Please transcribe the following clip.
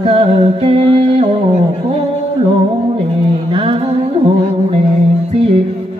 Kawg kev ua kub lug li nab hu li txij.